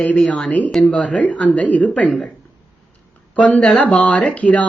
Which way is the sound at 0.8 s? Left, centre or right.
Left.